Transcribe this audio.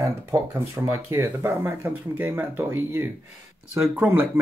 And the pot comes from IKEA. The battle mat comes from gamemat.eu. So Kromlech